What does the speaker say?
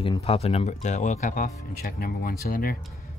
You can pop the oil cap off and check number 1 cylinder.